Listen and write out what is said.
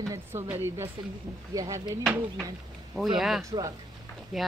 It so that it doesn't you have any movement from the truck.